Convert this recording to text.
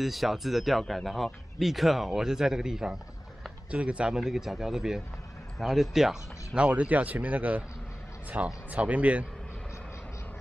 小只的钓竿，然后立刻我就在那个地方，就那个闸门这个角角这边，然后就钓，然后我就钓前面那个草边边。